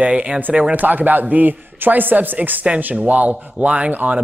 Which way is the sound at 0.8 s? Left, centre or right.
Right.